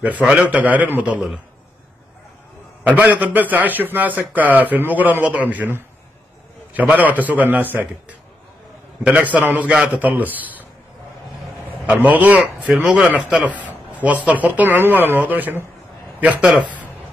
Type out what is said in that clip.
بيرفعوا له تقارير مضلله. الباقي طب بس عايز تشوف ناسك في المقرن وضعهم شنو؟ شباب تقعد تسوق الناس ساكت. انت لك سنة ونص قاعد تطلص. الموضوع في المقرن اختلف، في وسط الخرطوم عموما الموضوع شنو؟ يختلف.